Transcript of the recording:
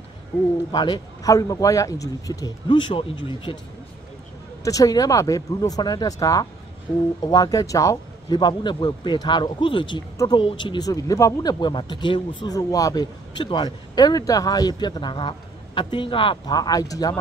ဟိုဗာလဲ Harry Maguire injury ဖြစ်တယ်၊ Luke Shaw injury ဖြစ်တယ်။တစ်ချိန်တည်းမှာပဲ Bruno Fernandes ကဟိုအဝါကတ်ကြောင့်လီဗာပူးနဲ့ပွဲကိုပယ်ထားတော့အခုဆိုရင်ကြည့်တော်တော်အချိန်ကြီးဆိုပြီးလီဗာပူးနဲ့ပွဲမှာတကယ်ကိုစူးစူးဝါးပဲဖြစ်သွားတယ်။ Erik ten Hag ရဲ့ပြဿနာကအသင်းကဘာ idea မှ